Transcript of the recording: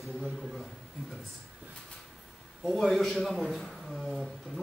Zbog velikoga interesa. Ovo je još jedan od trenutka.